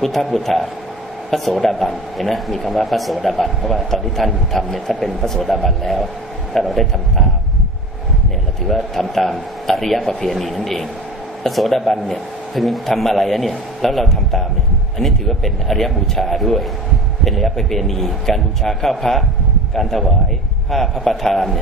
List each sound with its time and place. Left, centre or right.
0.0 s speech: centre
8.6 s a man's voice: centre